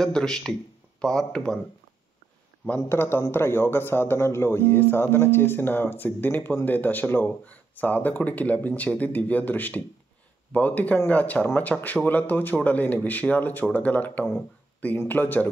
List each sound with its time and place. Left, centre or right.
0.0 s a man's voice: centre
2.8 s a man's voice: left